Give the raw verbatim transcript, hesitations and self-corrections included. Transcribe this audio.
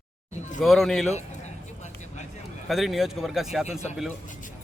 గౌరవనీయులు కదిరి నియోజకవర్గ శాసనసభ్యులు.